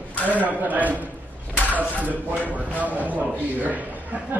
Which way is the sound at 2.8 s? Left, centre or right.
Right.